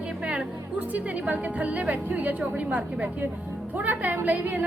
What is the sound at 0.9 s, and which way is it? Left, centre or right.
A woman's voice, right.